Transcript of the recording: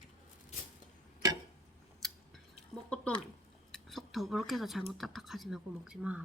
먹고 또 속 더부룩해서 잘못 짰다 하지 말고 먹지 마.